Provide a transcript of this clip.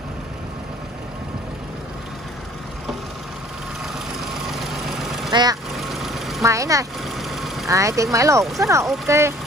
Đây ạ, máy này. Đấy, tiếng máy lổ cũng rất là ok.